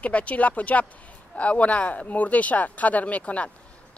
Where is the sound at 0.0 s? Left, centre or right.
Left.